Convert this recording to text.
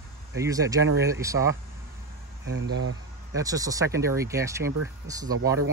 I use that generator that you saw, and that's just a secondary gas chamber. This is the water one.